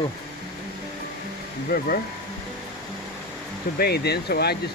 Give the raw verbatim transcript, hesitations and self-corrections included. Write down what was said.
River to bathe in, so I just